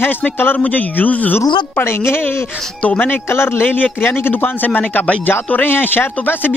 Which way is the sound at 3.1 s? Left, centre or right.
Left.